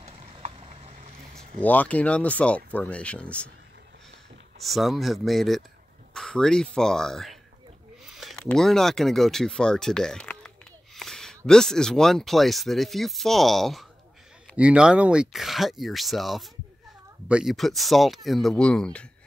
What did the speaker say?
Walking on the salt formations. Some have made it pretty far. We're not going to go too far today. This is one place that if you fall, you not only cut yourself, but you put salt in the wound.